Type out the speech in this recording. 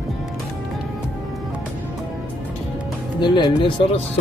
اللي على اليسار.